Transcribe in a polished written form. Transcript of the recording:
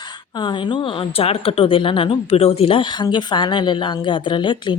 ಏನು ಜಾಡು ಕಟ್ಟೋದೆಲ್ಲ ನಾನು ಬಿಡೋದಿಲ್ಲ. ಹಾಗೆ ಫ್ಯಾನಲ್ಲೆಲ್ಲ ಹಾಗೆ ಅದರಲ್ಲೇ ಕ್ಲೀನ್.